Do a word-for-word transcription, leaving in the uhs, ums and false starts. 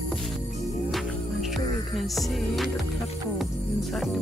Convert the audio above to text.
I'm sure you can see the tadpole inside the